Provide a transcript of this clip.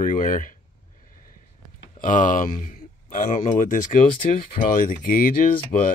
Everywhere. I don't know what this goes to. Probably the gauges, but